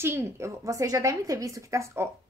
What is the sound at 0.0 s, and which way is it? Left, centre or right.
Speech, right.